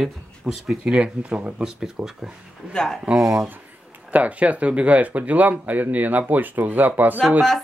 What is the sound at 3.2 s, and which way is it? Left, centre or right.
Speech, right.